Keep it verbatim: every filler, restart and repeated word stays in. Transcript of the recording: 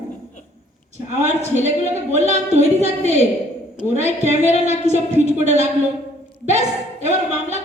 আবার ছেলেগুলোকে বললাম তৈরি থাকতে, ওরাই ক্যামেরা না কি সব ফিট করে রাখলো। ব্যাস, এবার মামলা।